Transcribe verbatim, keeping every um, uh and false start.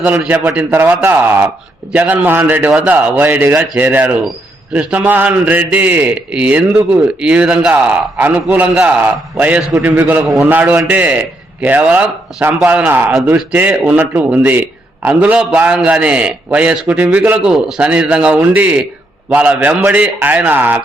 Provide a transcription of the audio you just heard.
చేపట్టిన తర్వాత జగన్మోహన్ రెడ్డి వద్ద ఓఐడిగా చేరారు. కృష్ణమోహన్ రెడ్డి ఎందుకు ఈ విధంగా అనుకూలంగా వైఎస్ కుటుంబీకులకు ఉన్నాడు అంటే కేవలం సంపాదన దృష్టే ఉన్నట్లు ఉంది. అందులో భాగంగానే వైఎస్ కుటుంబీకులకు సన్నిహితంగా ఉండి వాళ్ళ వెంబడి ఆయన.